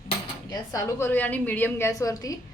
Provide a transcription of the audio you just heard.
Gas चालू करूया आणि मीडियम गॅसवरती.